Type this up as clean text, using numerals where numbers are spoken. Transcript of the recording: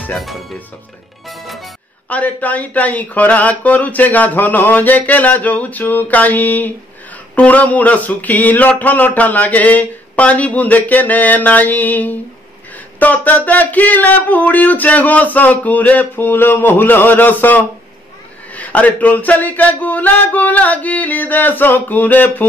Share କରବେ, subscribe. ଆରେ ଟାଇଁ ଟାଇଁ ଖରା କରୁଛେ ଗା ଧନ, ଏକେଲା ଯଉଛୁ କାହିଁ? ଟୁଣ ମୁଡ଼ ଶୁଖି ଲଠ ଲଠା ଲାଗେ, ପାନି ବୁନ୍ଦେ କେନେ ନାଇଁ। ତତେ ଦେଖିଲେ ବୁଡ଼ିଉଛେ ହୋସ, କୁରେ ଫୁଲ ମହୁଲ ରସ। ଆରେ ଟୋଲ ଚାଲିକା ଗୁଲା ଗୁଲା ଗିଲି ଦେଶ, କୁରେ।